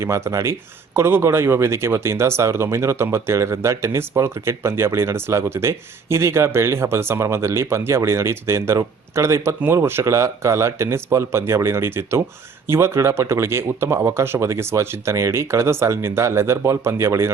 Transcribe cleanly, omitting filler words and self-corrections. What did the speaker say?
ಮಾತನಾಡಿ, ಕೊಡಗು ಗೌಡ ಯುವ ವೇದಿಕೆ ವತಿಯಿಂದ 1997ರಿಂದ tennis ball cricket ಪಂದ್ಯಾವಳಿ ನಡೆಸಲಾಗುತ್ತಿದೆ. ಇದೀಗ ಬೆಳ್ಳಿ ಹಬ್ಬದ ಸಂಭ್ರಮದಲ್ಲಿ ಪಂದ್ಯಾವಳಿ ನಡೆಯುತ್ತಿದೆ ಎಂದರು. ಕಳೆದ 23 ವರ್ಷಗಳ ಕಾಲ ಟೆನ್ನಿಸ್ ಬಾಲ್ ಪಂದ್ಯಾವಳಿ ನಡೆಯುತ್ತಿತ್ತು. ಯುವ ಕ್ರೀಡಾಪಟುಗಳಿಗೆ ಉತ್ತಮ ಅವಕಾಶ ಒದಗಿಸುವ ಚಿಂತನೆಯಡಿ ಕಳೆದ ಸಾಲಿನಿಂದ ಲೆದರ್ ಬಾಲ್ ಪಂದ್ಯಾವಳಿ.